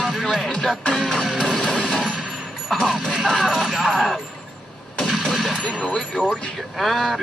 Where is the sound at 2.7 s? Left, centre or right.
Centre.